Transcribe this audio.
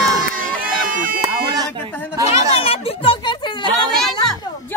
Ahora, la TikToker se la.